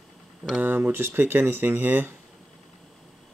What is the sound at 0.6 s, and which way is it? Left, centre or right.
Speech, right.